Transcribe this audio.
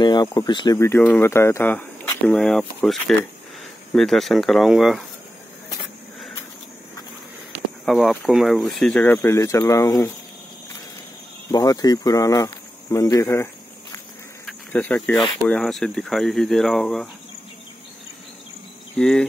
मैंने आपको पिछले वीडियो में बताया था कि मैं आपको उसके भी दर्शन कराऊंगा। अब आपको मैं उसी जगह पे ले चल रहा हूँ। बहुत ही पुराना मंदिर है, जैसा कि आपको यहाँ से दिखाई ही दे रहा होगा। ये।